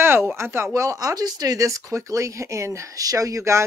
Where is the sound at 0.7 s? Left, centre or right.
Right.